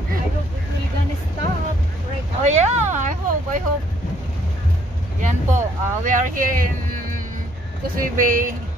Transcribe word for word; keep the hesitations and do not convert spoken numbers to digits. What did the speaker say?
I hope it will gonna stop right Oh yeah, I hope, I hope. Yan po, uh, we are here in Causeway Bay.